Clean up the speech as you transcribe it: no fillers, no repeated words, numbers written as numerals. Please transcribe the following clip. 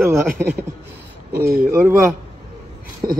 Ça va. Au revoir.